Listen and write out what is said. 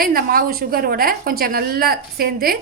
இந்த மாவு சுகரோட கொஞ்சம் நல்லா சேர்ந்து.